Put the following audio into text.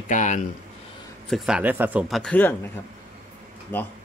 การ ศึกษาและสะสมพระเครื่องนะครับ เนาะ